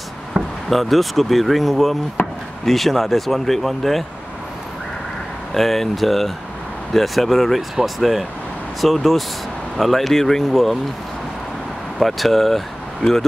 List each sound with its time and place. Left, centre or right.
0.7 s speech: centre
2.2 s chop: left
2.6 s speech: centre
5.5 s speech: centre
12.0 s speech: centre